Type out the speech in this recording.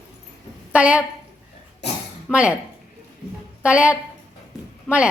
तळ्यात मळ्यात, तळ्यात मळ्यात.